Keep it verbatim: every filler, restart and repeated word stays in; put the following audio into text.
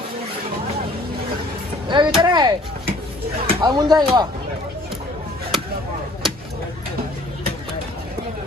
ஏய் வித்தரே, அது முடிஞ்சா இங்க வா.